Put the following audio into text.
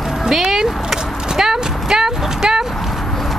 Bin, come, come, come.